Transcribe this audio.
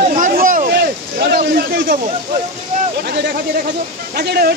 উল্টেই দেবো।